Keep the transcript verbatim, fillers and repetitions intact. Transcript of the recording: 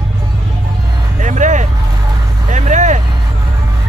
Emre! Emre!